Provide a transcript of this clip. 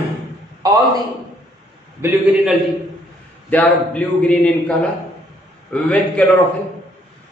All the blue green algae, they are blue green in color with chlorophyll.